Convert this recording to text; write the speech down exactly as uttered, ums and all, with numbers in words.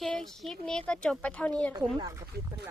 เคคลิปนี้ก็จบไปเท่านี้นะผม ข้างหลังกับปิดข้างหลัง.